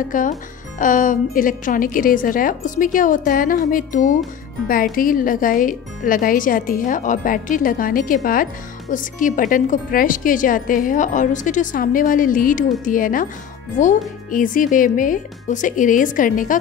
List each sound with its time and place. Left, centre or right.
0.1 s speech: left